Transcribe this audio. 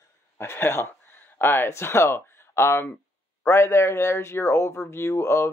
I fell. Alright, so, right there, there's your overview of